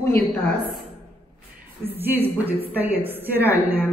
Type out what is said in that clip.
Унитаз. Здесь будет стоять стиральная